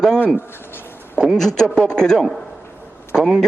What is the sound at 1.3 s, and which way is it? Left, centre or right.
A man's voice, centre.